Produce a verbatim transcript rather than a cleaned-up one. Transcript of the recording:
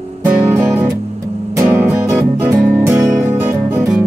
(no speech)